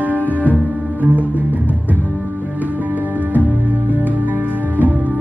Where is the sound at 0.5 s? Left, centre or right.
Right.